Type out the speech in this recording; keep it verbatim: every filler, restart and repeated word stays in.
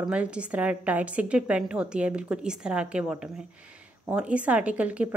जिस तरह tight cigarette pant होती है, बिल्कुल इस तरह के बॉटम है। और इस आर्टिकल की।